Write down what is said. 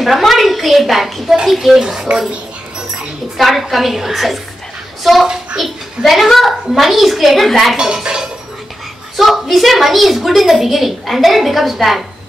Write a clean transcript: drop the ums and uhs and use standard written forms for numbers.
Brahma didn't create bad, it only came slowly. It started coming itself. So whenever money is created, bad comes. So we say money is good in the beginning and then it becomes bad.